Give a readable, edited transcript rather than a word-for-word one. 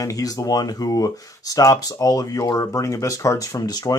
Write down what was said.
He's the one who stops all of your Burning Abyss cards from destroying.